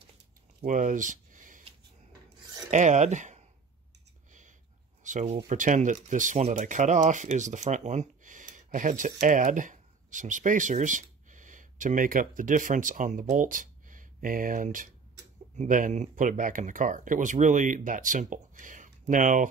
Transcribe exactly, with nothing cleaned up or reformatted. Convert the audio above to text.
Was add, so we'll pretend that this one that I cut off is the front one. I had to add some spacers to make up the difference on the bolt and then put it back in the car. It was really that simple. Now,